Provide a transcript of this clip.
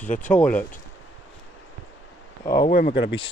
Is a toilet. Oh, where am I going to be?